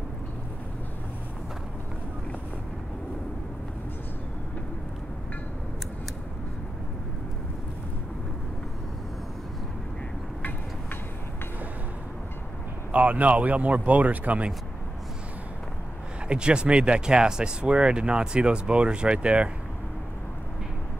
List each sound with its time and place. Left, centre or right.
12.9 s speech: right
16.3 s speech: centre